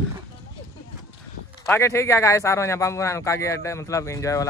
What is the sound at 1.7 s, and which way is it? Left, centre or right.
A man's voice, centre.